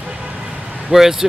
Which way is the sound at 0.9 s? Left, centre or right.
Centre.